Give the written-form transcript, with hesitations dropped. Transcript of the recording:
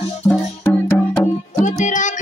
Uttarakhand.